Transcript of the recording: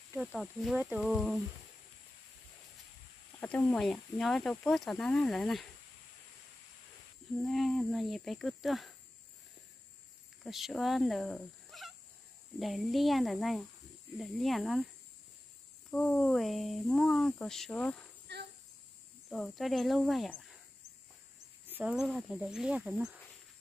Tôi tỏ tôi lúa tôi ở tôi mùa nhớ đâu bớt cho nó lại nè. Nó về bé cứ tua có số được để lia được này, để lia nó cô ấy mua có số ở cho đây lâu vậy ạ, số lâu vậy để lia được nó.